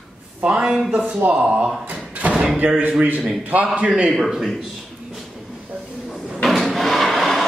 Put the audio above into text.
Find the flaw in Gary's reasoning. Talk to your neighbor, please.